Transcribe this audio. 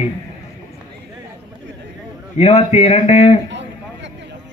22.